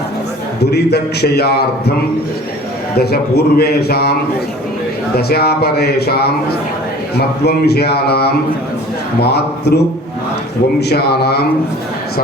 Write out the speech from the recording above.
దురితక్షయార్థం దశ పూర్వేషాం దశాపరేషాం మద్వంశానాం మాతృ వంశానాం.